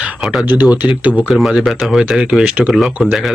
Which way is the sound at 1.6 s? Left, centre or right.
Centre.